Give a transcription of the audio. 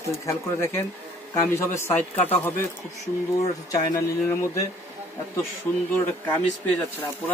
খেয়াল করে দেখেন, কামিজ হবে সাইড কাটা হবে, খুব সুন্দর চায়না লিনেনের মধ্যে এত সুন্দর একটা কামিজ পেয়ে যাচ্ছেন আপুরা।